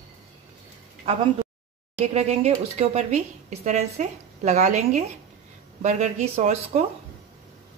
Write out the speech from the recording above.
अब हम केक रखेंगे, उसके ऊपर भी इस तरह से लगा लेंगे बर्गर की सॉस को।